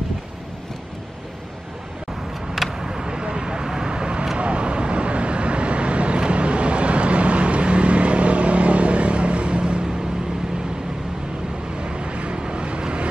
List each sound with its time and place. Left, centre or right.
2.5 s vehicle: centre; by 3.6 s right
3.6 s vehicle: centre
3.9 s vehicle: right
11.8 s vehicle: right